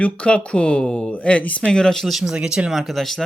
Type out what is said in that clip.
Lukaku. Evet, isme göre açılışımıza geçelim arkadaşlar.